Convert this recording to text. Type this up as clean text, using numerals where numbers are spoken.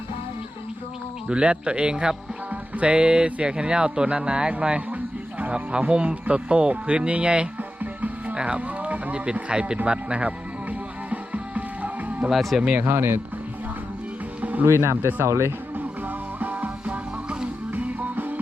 ดูแลตัวเองครับ ใส่เสื้อแขนยาวตัวหนาๆหน่อย นะครับผ้าห่มโตๆพื้นใหญ่ๆ นะครับ มันจะเป็นไข่เป็นวัดนะครับ แต่ว่าเสียเมฆเขาเนี่ย ลุยน้ำแต่เช้าเลย